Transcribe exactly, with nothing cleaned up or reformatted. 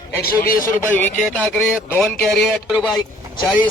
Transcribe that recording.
एकशे वीस रुपये विके टाकरे, दोन कॅरेट रुपये चाळीस.